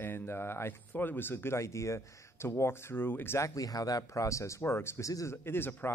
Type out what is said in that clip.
And I thought it was a good idea to walk through exactly how that process works, because it is a process.